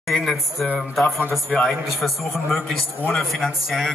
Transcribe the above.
Jetzt davon, dass wir eigentlich versuchen, möglichst ohne finanziell